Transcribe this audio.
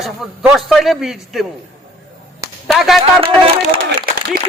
10 চাইলে 20 দেবো টাকা, তারপরে।